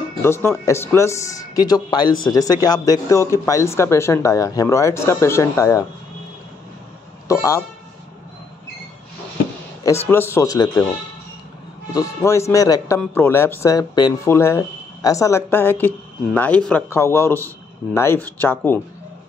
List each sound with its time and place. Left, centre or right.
0.2 s a man's voice: centre
7.2 s a man's voice: centre
9.8 s a man's voice: centre
11.9 s a man's voice: centre